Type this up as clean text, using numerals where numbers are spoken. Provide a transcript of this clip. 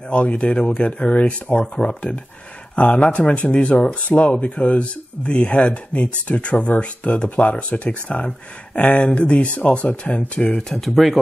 All your data will get erased or corrupted. Not to mention these are slow because the head needs to traverse the platter, so it takes time. And these also tend to break.